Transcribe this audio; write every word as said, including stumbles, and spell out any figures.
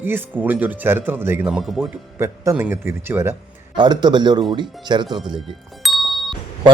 ഈ സ്കൂളിന്റെ ഒരു ചരിത്രത്തിലേക്ക് നമുക്ക് പോയിട്ട് പെട്ടെന്ന് ഇങ്ങ് തിരിച്ചു വരാം. അടുത്ത ബെല്ലോടുകൂടി ചരിത്രത്തിലേക്ക്.